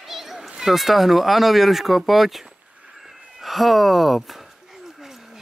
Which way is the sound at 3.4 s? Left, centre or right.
Centre.